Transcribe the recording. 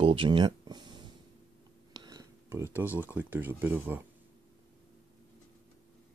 bulging yet, but it does look like there's a bit of a